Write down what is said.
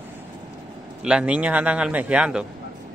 Las niñas andan almejeando.